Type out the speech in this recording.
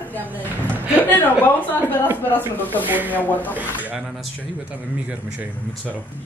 ነው። በአሁኑ ሰዓት በራስ በራስ ነው ዶክተር ቦን የሚያዋጣው። የአናናስ ሻሂ በጣም የሚገርም ሻሂ ነው የምትሰራው።